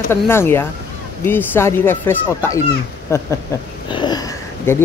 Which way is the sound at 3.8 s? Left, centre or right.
Centre.